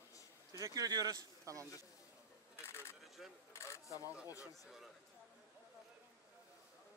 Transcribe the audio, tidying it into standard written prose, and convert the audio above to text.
Teşekkür ediyoruz. Tamamdır. Bir de döndüreceğim. Tamam olsun.